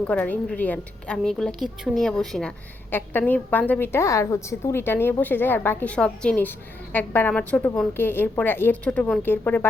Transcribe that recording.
করার ইনগ্রিডিয়েন্ট। আমি এগুলো কিচ্ছু নিয়ে বসি না, একটা নিয়ে পাঞ্জাবিটা আর হচ্ছে তুলিটা নিয়ে বসে যাই, আর বাকি সব জিনিস একবার আমার ছোট বোনকে, এরপরে এর ছোট বোনকে, এরপরে।